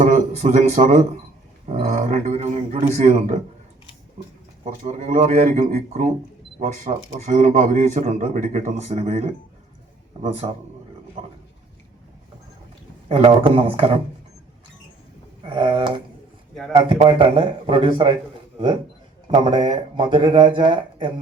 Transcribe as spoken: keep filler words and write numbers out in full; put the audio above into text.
Sujan sir, രണ്ടുപേരും ഒന്ന് introduce ചെയ്യുന്നുണ്ട്. കുറച്ച് പേർക്കെങ്കിലും അറിയായിരിക്കും. ഇക്രു, വർഷ. വർഷ ഇതിനു മുമ്പ് അഭിനയിച്ചിട്ടുണ്ട് വെടിക്കെട്ടെന്ന സിനിമയിൽ. അപ്പം സാർ ഒന്ന് പറഞ്ഞു. എല്ലാവർക്കും നമസ്കാരം. ആഹ് ഞാൻ ആദ്യമായിട്ടാണ് പ്രൊഡ്യൂസറായിട്ട് വരുന്നത്. നമ്മുടെ മധുരരാജ എന്ന.